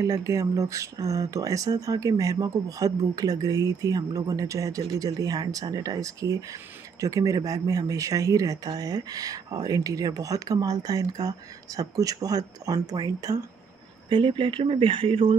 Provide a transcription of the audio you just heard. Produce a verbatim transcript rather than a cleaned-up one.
लग गए हम लोग। तो ऐसा था कि मेहरमा को बहुत भूख लग रही थी। हम लोगों ने जो है जल्दी जल्दी हैंड सैनिटाइज़ किए, जो कि मेरे बैग में हमेशा ही रहता है। और इंटीरियर बहुत कमाल था इनका, सब कुछ बहुत ऑन पॉइंट था। पहले प्लेटर में बिहारी रोल।